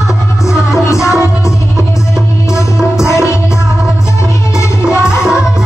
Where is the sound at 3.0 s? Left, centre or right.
Left.